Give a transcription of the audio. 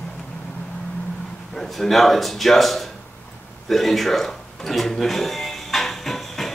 All right, so now it's just the intro. You can move it.